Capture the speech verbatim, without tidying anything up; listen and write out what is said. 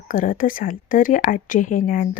करत असाल तरी आजचे हे ज्ञान.